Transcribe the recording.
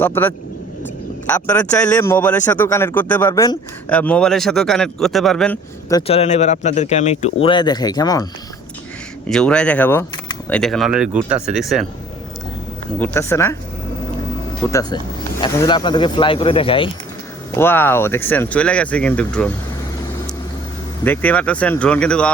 তো আপনারা আপনারা চাইলে মোবাইলের সাথেও কানেক্ট করতে পারবেন, মোবাইলের সাথেও কানেক্ট করতে পারবেন। তো চলেন এবার আপনাদেরকে আমি একটু উড়ায় দেখাই, কেমন? যে উড়ায় দেখাবো। এই দেখেন অলরেডি ঘুরতেছে, দেখছেন? ঘুরতেছে না? ঘুরতেছে। এখন যদি আপনাদেরকে ফ্লাই করে দেখাই, ওয়াও, দেখছেন চলে গেছে কিন্তু ড্রোন। দেখতেই পারতেছেন ড্রোন কিন্তু।